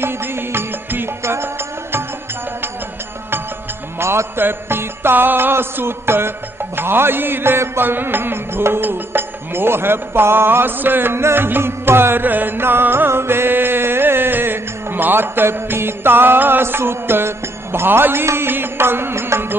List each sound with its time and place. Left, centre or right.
0.0 s music: right
4.0 s music: right